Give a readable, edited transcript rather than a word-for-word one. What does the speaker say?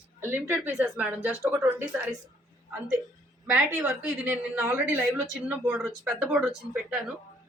Limited pieces madam, just ఒక 20 శారీస్ అంతే. మ్యాటీ work ఇది. నేను నిన్న ఆల్రెడీ లైవ్లో చిన్న బోర్డర్ వచ్చి, పెద్ద బోర్డర్ వచ్చింది పెట్టాను.